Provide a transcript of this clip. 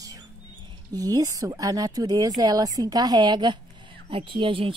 E isso, a natureza, ela se encarrega. Aqui a gente